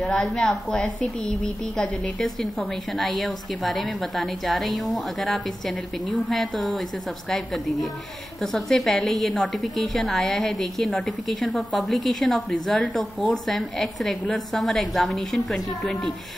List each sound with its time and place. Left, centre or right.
0.0 s a woman's voice: centre
11.3 s a woman's voice: centre
11.7 s a woman's voice: centre